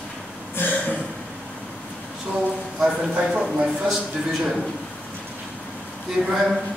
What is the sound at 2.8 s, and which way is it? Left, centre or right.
Speech, right.